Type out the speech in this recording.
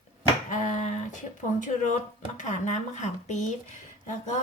ผงชูรสมะขามน้ำมะขามปี๊บแล้วก็